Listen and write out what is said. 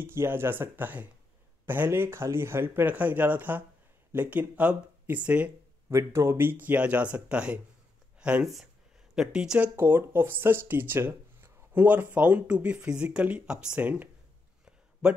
किया जा सकता है। पहले खाली हेल्ड पे रखा जा रहा था, लेकिन अब इसे विड्रॉ भी किया जा सकता है। Hence the teacher code of such teacher who are found to be physically absent but